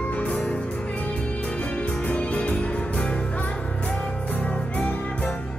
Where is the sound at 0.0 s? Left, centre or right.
Left.